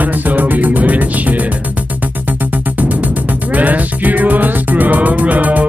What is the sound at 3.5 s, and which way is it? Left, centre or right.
Music, right.